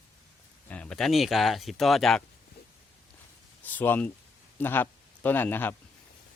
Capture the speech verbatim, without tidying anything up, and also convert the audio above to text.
อ่าบัดนี้ก็สิต่อจาก สวม นะครับตัวนั้นนะครับ